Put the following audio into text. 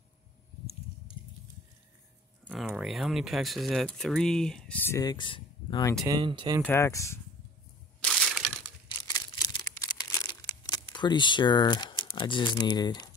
Alright, how many packs is that? 3, 6, 9, 10. 10 packs. Pretty sure I just needed.